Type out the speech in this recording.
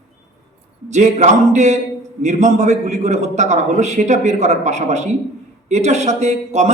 যে গ্রাউন্ডে নির্মমভাবে গুলি করে হত্যা করা হলো সেটা বের করার পাশাপাশি এটার সাথে।